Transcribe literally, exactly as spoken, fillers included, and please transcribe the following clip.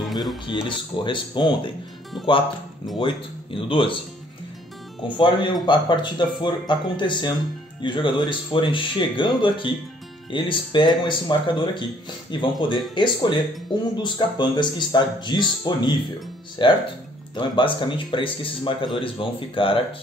Número que eles correspondem, no quatro, no oito e no doze. Conforme a partida for acontecendo e os jogadores forem chegando aqui, eles pegam esse marcador aqui e vão poder escolher um dos capangas que está disponível, certo? Então é basicamente para isso que esses marcadores vão ficar aqui.